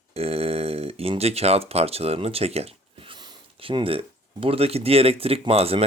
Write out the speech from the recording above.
ince kağıt parçalarını çeker. Şimdi buradaki dielektrik malzeme.